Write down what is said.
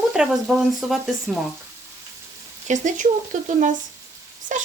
Треба збалансувати смак. Чесничок тут у нас. Все.